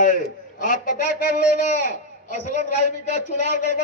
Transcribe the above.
है। आप पता कर लेना, असलम राईनी का चुनाव गड़बड़।